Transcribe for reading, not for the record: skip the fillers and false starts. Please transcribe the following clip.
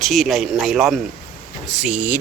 ที่ไนลอน สี